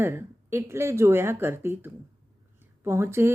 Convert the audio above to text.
એટલે જોયા કરતી તું. પહોંચે.